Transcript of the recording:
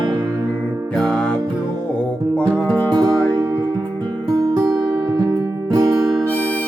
จากโลกไป